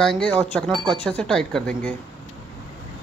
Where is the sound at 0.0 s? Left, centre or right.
Centre.